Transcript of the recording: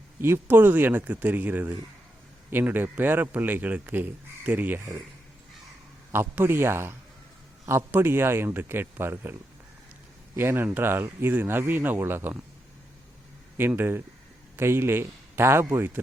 இப்பொழுது எனக்கு தெரிகிறது, என்னுடைய பேரப்பிள்ளைகளுக்கு தெரியாது. அப்படியா அப்படியா என்று கேட்பார்கள். ஏனென்றால் இது நவீன உலகம் என்று கையிலே டேப் வைத்து.